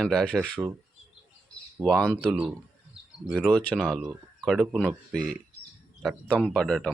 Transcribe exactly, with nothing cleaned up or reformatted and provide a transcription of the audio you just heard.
Rashes, వాంతులు, విరోచనాలు, కడుపు నొప్పి, రక్తం పడటం.